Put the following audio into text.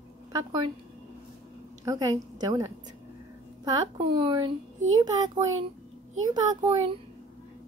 Popcorn. Okay, donut. Popcorn. Here, popcorn. Here, popcorn.